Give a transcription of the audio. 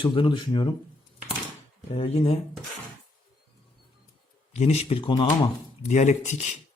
Açıldığını düşünüyorum. Yine geniş bir konu ama diyalektik.